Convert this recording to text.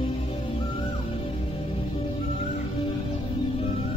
(no speech)